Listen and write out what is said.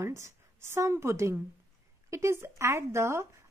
Some pudding. It is at the